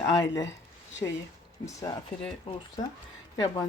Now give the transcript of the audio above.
Aile şeyi misafiri olsa yabancı.